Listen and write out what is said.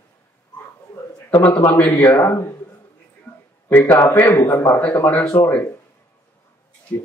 Teman-teman media, PKP bukan partai kemarin sore.